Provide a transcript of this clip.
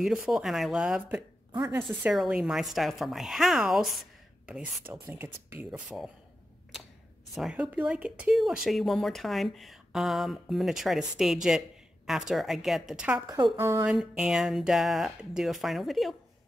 Beautiful and I love, but aren't necessarily my style for my house, but I still think it's beautiful. So I hope you like it too. I'll show you one more time. I'm going to try to stage it after I get the top coat on and do a final video.